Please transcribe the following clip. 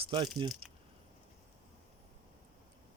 Достатньо.